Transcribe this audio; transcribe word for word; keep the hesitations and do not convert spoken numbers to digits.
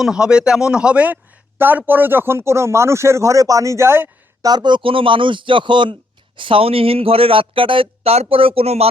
হবে তেমন হবে। তারপরও যখন কোনো মানুষের ঘরে পানি যায়, তারপর কোনো মানুষ যখন ছাউনিহীন ঘরে রাত কাটায়, তারপরেও কোনো।